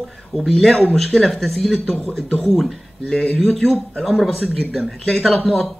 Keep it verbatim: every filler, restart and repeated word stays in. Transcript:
وبيلاقوا مشكلة في تسجيل الدخ- الدخول لليوتيوب. الأمر بسيط جدا، هتلاقي ثلاث نقط.